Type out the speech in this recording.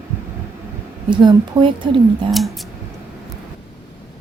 이건 포획틀입니다.